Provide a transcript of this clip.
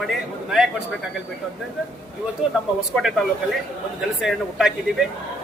ಮಾಡಿ ಒಂದು ನ್ಯಾಯ ಕೊಡಿಸ್ಬೇಕಾಗಲ್ಬಿಟ್ಟು ಅಂತ ಇವತ್ತು ನಮ್ಮ ಹೊಸಕೋಟೆ ತಾಲೂಕಲ್ಲಿ ಒಂದು ದಲಿತ ಸೇನೆಯನ್ನು ಹುಟ್ಟಾಕಿದ್ದೀವಿ.